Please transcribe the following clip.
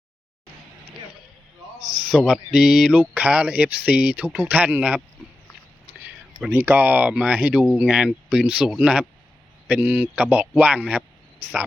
สวัสดีลูกค้าและ FC ทุกท่านนะครับ วันนี้ก็มาให้ดูงานปืนศูนย์นะครับ เป็นกระบอกว่างนะครับ